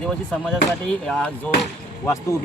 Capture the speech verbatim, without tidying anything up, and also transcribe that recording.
आदिवासी समाजासाठी आज जो वास्तू उभी.